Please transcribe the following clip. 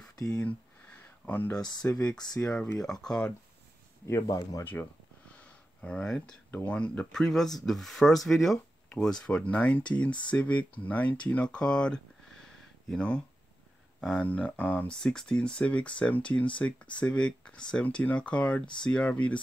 15 on the Civic CRV Accord airbag module. All right, the first video was for 19 Civic, 19 Accord, you know, and 16 Civic, 17 Civic, 17 Accord, CRV the